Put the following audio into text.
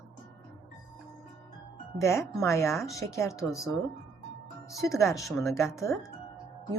Və maya, şəkər tozu, süd qarışımını qatıb.